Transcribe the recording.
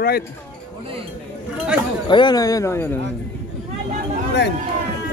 Right. Ayan, ayan, ayan, ayan.